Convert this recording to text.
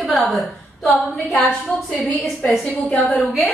बराबर। तो आप अपने कैश बुक से भी इस पैसे को क्या करोगे?